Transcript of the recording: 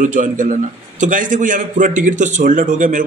Join कर लेना। तो गाइस देखो यहाँ पे पूरा टिकट तो सोल्ड आउट हो गया, मेरे।